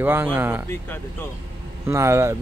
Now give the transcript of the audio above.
Van a picas, de todo. Una